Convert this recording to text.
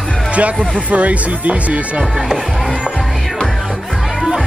Jack would prefer AC/DC or something.